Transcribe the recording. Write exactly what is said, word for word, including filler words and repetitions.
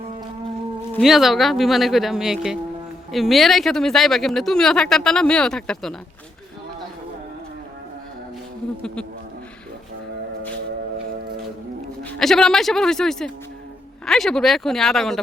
নিয়ে যাও গা বিমানে করে মেয়েকে। এই মেয়ে রেখে তুমি যাইবা কেমনে? তুমিও থাকতারতা না, মেয়েও থাকতারতো না। আইসা পড়ো, আইসা পড়ো, হয়েছে হয়েছে, আইসা পড়বে এখনই আধা ঘন্টা।